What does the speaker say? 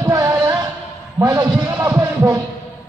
Mai lo sing ama poi phom.